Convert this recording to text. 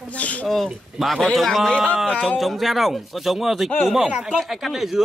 Bà có chống rét không? Có chống dịch cúm không? Anh cắt để dứa.